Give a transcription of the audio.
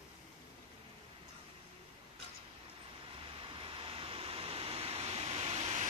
(no speech)